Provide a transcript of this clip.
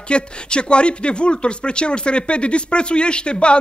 Ce cu aripi de vultur spre ceruri se repede, disprețuiește.